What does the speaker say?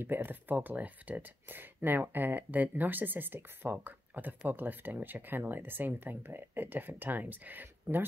Bit of the fog lifted. Now, the narcissistic fog, or the fog lifting, which are kind of like the same thing but at different times.